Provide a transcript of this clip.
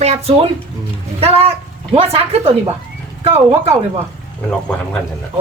80 แต่ว่าหัวสักคือตัวนี้บ่เก้าหัวเก้านี่บ่ มันล็อกบ่สำคัญซั่นน่ะ